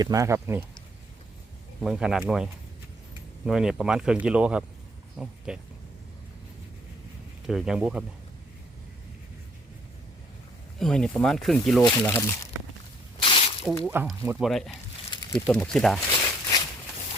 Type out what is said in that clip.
ดมาครับนี่ เมืองขนาดหน่วย หน่วยนี่ประมาณครึ่งกิโลครับโอ้แต่ ถือยังบุครับนี่ หน่วยนี่ประมาณครึ่งกิโลคนละครับนี่ อู้อ้าวหมดบ่ได้ ติดต้นบักซีดา